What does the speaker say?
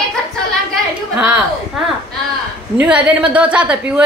खर्चा लग गया है, न्यू बताओ। हाँ। हाँ। न्यू है, दिन में दो चाह तो पीओ।